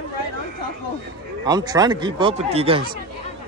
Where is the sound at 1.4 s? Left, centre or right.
Centre.